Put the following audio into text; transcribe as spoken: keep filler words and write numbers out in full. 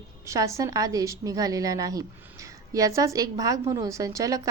शासन आदेश निघालेला नाही. याचाच एक भाग म्हणून संचालक.